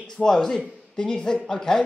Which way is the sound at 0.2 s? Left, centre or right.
Centre.